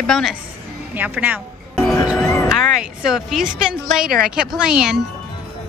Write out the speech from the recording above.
Bonus. Meow for now. All right, so a few spins later, I kept playing.